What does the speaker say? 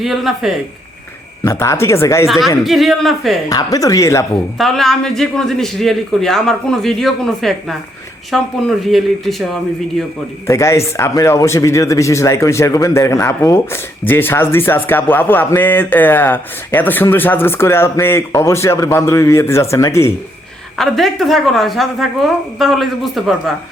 Real না fake? না, তা ঠিক আছে গাইস, দেখেন। আমি কি রিয়েল না ফেক? আপনি তো রিয়েল আপু। তাহলে আমি যে কোনো জিনিস রিয়েলি করি, আমার কোনো ভিডিও কোনো ফেক না, সম্পূর্ণ রিয়েলিটি সহ আমি ভিডিও করি। তাই গাইস, আপনারা অবশ্যই ভিডিওতে বেশি বেশি লাইক করবেন, শেয়ার করবেন। দেখেন আপু যে সাজ দিছে আজকে, আপু আপু আপনি এত সুন্দর সাজগোজ করে আপনি অবশ্যই আপনি বান্ধবী বিয়েতে যাচ্ছেন নাকি? আর দেখতে থাকো না, সাথে থাকো, তাহলে তো বুঝতে পারবা।